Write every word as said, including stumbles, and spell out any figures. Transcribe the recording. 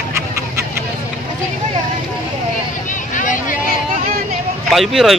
Payu piro?